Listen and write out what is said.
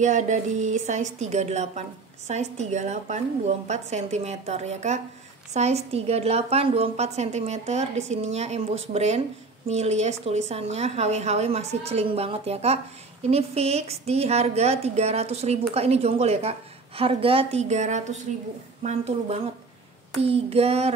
Dia ada di size 38. Size 38 24 cm ya Kak. Size 38 24 cm, di sininya emboss brand Milies tulisannya, HW-HW masih celing banget ya Kak. Ini fix di harga 300.000 Kak. Ini jonggol ya Kak. Harga 300.000, mantul banget. 300.000.